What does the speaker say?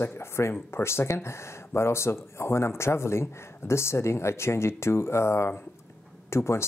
frame per second. But also when I'm traveling, this setting I change it to 2.6.